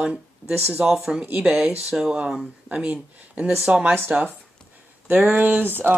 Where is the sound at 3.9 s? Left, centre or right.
Right.